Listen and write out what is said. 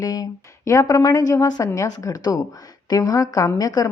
याप्रमाणे जेव्हा संन्यास घडतो तेव्हा काम्यकर्म.